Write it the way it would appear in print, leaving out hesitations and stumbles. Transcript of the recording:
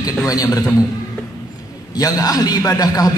Keduanya bertemu. Yang ahli ibadah.